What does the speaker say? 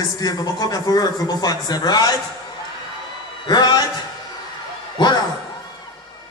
Pay me, I come here for work for my fans, them, right? Right? What up?